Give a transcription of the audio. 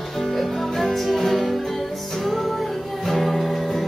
กับความรักที่มันสวยงาม